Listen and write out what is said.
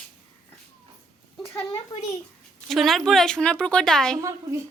সোনাপুরি। সোনারপুরে? সোনারপুর কোথায়?